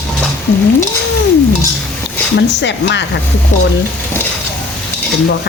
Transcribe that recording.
มันแซ่บมากค่ะทุกคน เห็นบ่คะ